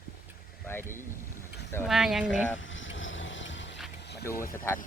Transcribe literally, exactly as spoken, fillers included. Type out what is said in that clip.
สบายดี มายังนี่ ครับ มาดูสถาน